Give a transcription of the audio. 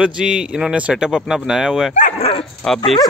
जी इन्होंने सेटअप अपना बनाया हुआ है, आप देख।